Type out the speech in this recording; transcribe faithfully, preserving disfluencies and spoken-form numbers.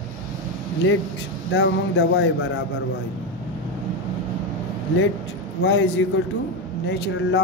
Let دا موږ د y برابر وایو. Let y is equal to natural log.